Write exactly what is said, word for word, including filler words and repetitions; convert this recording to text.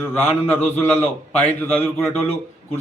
రానున్న రోజులలో పాయింట్లు చదువుకునేటోళ్ళు.